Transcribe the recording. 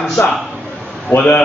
上我的。